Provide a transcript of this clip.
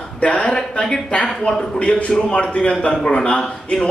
Direct ಆಗಿ tap water ಕುಡಿಯಕ್ ಶುರು ಮಾಡ್ತೀವಿ ಅಂತ ಅನ್ಕೊಳ್ಳೋಣ. ಇನ್.